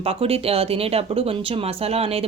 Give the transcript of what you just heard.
పకోడీ తినేటప్పుడు కొంచెం మసాలా అనేది.